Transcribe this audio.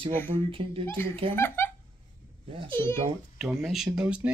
See what Burger King did to the camera? Yeah, so don't mention those names.